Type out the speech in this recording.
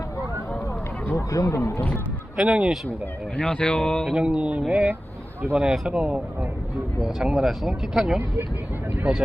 뭐 그 정도입니다. 변형님이십니다. 예. 안녕하세요. 변형님의 이번에 새로 장만하신 티타늄 버전.